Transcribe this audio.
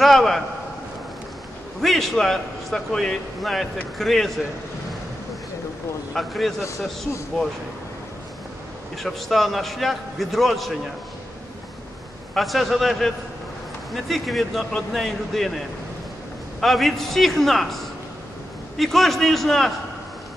Держава вийшла з такої, знаєте, кризи, а криза — це суд Божий. І щоб став на шлях відродження. А це залежить не тільки від однієї людини, а від всіх нас. І кожен із нас.